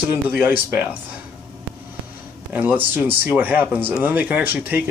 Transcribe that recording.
It into the ice bath and let students see what happens, and then they can actually take